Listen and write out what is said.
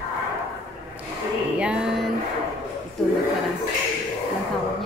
Ayan. Ito may parang, anong tawag niya?